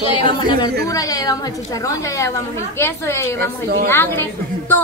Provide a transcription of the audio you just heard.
Ya llevamos la verdura, ya llevamos el chicharrón, ya llevamos el queso, ya llevamos el vinagre, todo.